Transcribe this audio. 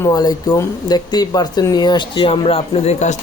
আলাইকুম। দেখতেই পারছেন, নিয়ে আসছি আমরা আপনাদের কাছ।